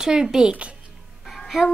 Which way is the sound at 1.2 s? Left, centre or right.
Centre.